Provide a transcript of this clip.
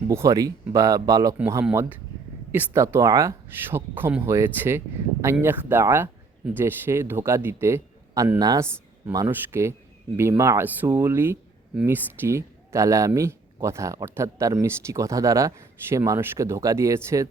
বুখারী বা বালক মুহাম্মদ, ইস্তাতআ সক্ষম হয়েছে, আইয়াখদাআ যে সে ধোঁকা দিতে, আন্নাস মানুষকে, বিমাসুলি মিষ্টি, কালামি কথা, অর্থাৎ তার মিষ্টি কথা দ্বারা সে মানুষকে ধোঁকা দিয়েছে।